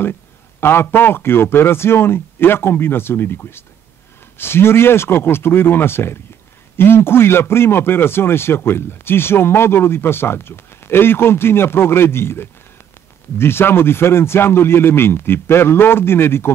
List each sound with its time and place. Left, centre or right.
0.6 s a man's voice: left